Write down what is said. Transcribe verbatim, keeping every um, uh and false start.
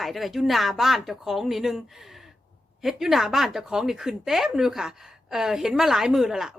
แล้วก็อยู่หน้าบ้านเจ้าของนี่หนึ่ง เห็ดอยู่หน้าบ้านเจ้าของนี่ขึ้นเต็มเลยค่ะเออเห็นมาหลายมือแล้วล่ะ